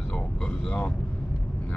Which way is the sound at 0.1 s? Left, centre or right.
Left.